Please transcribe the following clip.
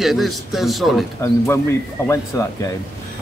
Yeah, they're solid. Good. And when I went to that game,